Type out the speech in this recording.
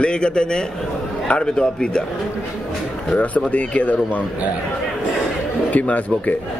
Lega tene, árbitro a pita. Rasta tin keda ruman. Ki mas bo ke?